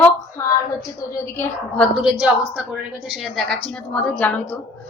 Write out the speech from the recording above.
আর হচ্ছে তো ওদিকে ঘর দূরের যে অবস্থা করে রেখেছে সে আর দেখাচ্ছি না তোমাদের, জানোই তো।